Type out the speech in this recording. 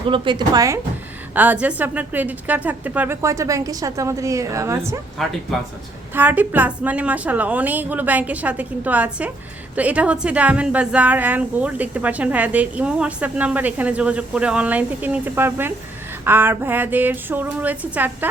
গুলো পেতে পারেন। জাস্ট আপনার ক্রেডিট কার্ড থাকতে পারবে। কয়টা ব্যাংকের সাথে আমাদের আছে? 30+ আছে। 30+, মানে মাশাআল্লাহ অনেকগুলো ব্যাংকের সাথে কিন্তু আছে। তো এটা হচ্ছে ডায়মন্ড বাজার অ্যান্ড গোল্ড। দেখতে পাচ্ছেন ভাইয়াদের imo WhatsApp number, এখানে যোগাযোগ করে অনলাইন থেকে নিতে পারবেন। আর ভাইয়াদের শোরুম রয়েছে 4টা।